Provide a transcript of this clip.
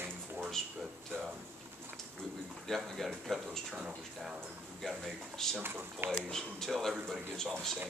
For us, but we've definitely got to cut those turnovers down. We've got to make simpler plays until everybody gets on the same